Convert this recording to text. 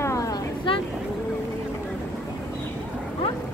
Saan?